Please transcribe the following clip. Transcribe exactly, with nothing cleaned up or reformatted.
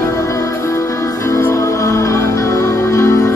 (no speech)